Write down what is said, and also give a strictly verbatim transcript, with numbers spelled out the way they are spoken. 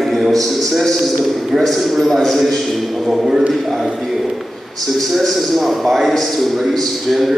Success is the progressive realization of a worthy ideal. Success is not biased to race, gender,